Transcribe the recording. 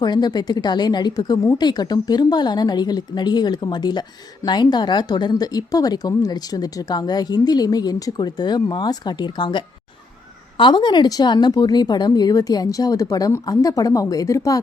குழந்தை பெற்றுக்கிட்டாலே நடிப்புக்கு மூட்டை கட்டும் பெரும்பாலான நடிகைகளுக்கு மத்தியில் நயன்தாரா தொடர்ந்து இப்போ வரைக்கும் நடிச்சிட்டு வந்துட்டு இருக்காங்க. ஹிந்திலையுமே என்று கொடுத்து மாஸ் காட்டியிருக்காங்க. அவங்க நடித்த அன்னபூர்ணி படம் 75வது படம். அந்த படம் அவங்க எதிர்பார்க்க.